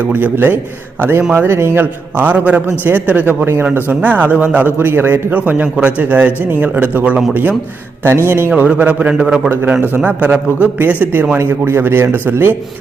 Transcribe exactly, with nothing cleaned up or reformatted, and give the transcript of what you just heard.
கூடிய விலை. அதே மாதிரி நீங்கள் ஆறு பிறப்பும் சேர்த்து எடுக்க போகிறீங்கன்னு சொன்னால் அது வந்து அதுக்குரிய ரேட்டுகள் கொஞ்சம் குறைச்சி கழிச்சு நீங்கள் எடுத்துக்கொள்ள முடியும். தனியே நீங்கள் ஒரு பிறப்பு ரெண்டு பிறப்பு எடுக்கிறேன்னு சொன்னால் பிறப்புக்கு பேசி தீர்மானிக்கக்கூடிய விலை என்று சொல்லி.